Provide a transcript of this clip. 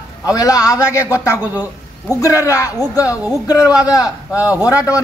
ಅವೆಲ್ಲ ಆದಾಗೆ ಗೊತ್ತಾಗೋದು. ಉಗ್ರವಾದ ಹೋರಾಟವನ್ನು.